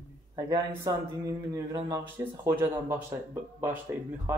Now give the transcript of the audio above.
Eger insan din ilmini öğrenmek istiyorsa hocadan başla, başta ilmihal.